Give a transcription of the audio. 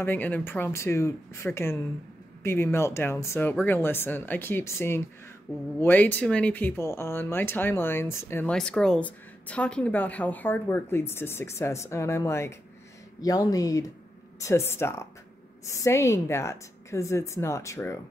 Having an impromptu frickin' BB meltdown, so we're gonna listen. I keep seeing way too many people on my timelines and my scrolls talking about how hard work leads to success, and I'm like, y'all need to stop saying that because it's not true.